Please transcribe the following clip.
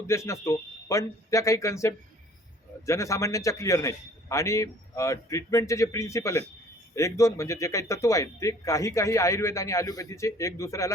उद्देश नसतो, पण त्या काही कन्सेप्ट जनसामान्यांच्या क्लिअर नाहीत आणि ट्रीटमेंटचे जे प्रिन्सिपल आहेत, एक दोन म्हणजे जे काही तत्व आहेत, ते काही काही आयुर्वेद आणि ॲलोपॅथीचे एक दुसऱ्याला.